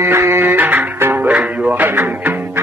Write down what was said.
Bariyo habeenkii.